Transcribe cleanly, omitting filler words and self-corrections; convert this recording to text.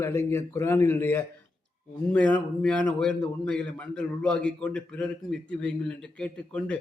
அடங்கிய குரானினுடைய உண்மையான உயர்ந்த உண்மைகளை மனதில் உள்வாங்கிக் கொண்டு பிறருக்கும் எத்தி வையுங்கள் என்று கேட்டுக்கொண்டு.